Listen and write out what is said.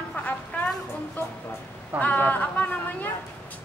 Manfaatkan untuk apa namanya?